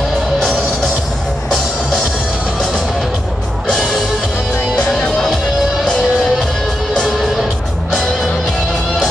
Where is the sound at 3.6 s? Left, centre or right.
Centre.